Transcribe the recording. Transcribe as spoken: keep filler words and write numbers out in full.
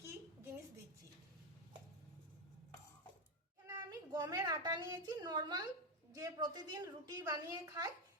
কি জিনিস দিচ্ছি। এখানে আমি গমের আটা নিয়েছি, নর্মাল যে প্রতিদিন রুটি বানিয়ে খাই।